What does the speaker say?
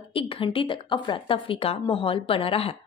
1 घंटे तक अफरा तफरी का माहौल बना रहा।